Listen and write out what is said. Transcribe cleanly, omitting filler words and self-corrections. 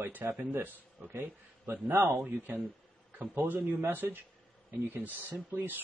By tapping this, okay? But now you can compose a new message and you can simply